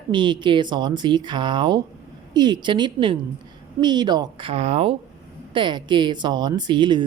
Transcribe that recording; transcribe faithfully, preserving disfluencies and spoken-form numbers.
มีเกสรสีขาว อีกชนิดหนึ่งมีดอกขาวแต่เกสรสีเหลือง